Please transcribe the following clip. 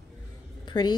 Pretty.